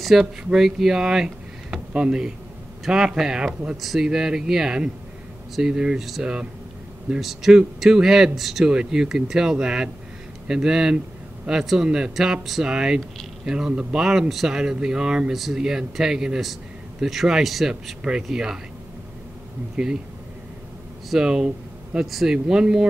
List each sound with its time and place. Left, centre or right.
0.0 s speech: centre
7.2 s a man's voice: centre
19.7 s speech: centre
21.1 s speech: centre